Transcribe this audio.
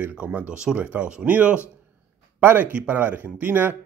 Del Comando Sur de Estados Unidos para equipar a la Argentina.